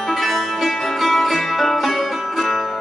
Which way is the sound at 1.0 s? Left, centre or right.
Centre.